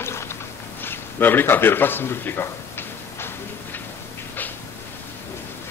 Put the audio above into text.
Não é brincadeira, para simplificar.